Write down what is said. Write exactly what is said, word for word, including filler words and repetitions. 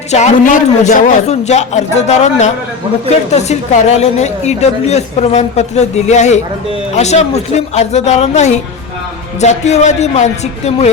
चार मुनीर मुजावर ज्या अर्जदारांना मुखेड तहसील कार्यालयाने E W S प्रमाणपत्र दिले आहे, अशा मुस्लिम अर्जदारांनाही जातीयवादी मानसिकतेमुळे.